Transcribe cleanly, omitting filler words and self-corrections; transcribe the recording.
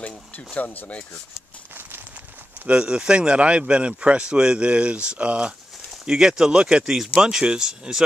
2 tons an acre. The thing that I've been impressed with is you get to look at these bunches and so.